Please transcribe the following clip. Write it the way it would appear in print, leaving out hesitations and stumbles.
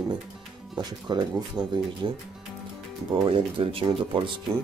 Naszych kolegów na wyjeździe, bo jak dolecimy do Polski,